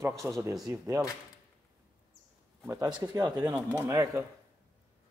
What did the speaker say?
Troca seus adesivos dela. Mas tava escrito aqui, ó, tá vendo? Monarca.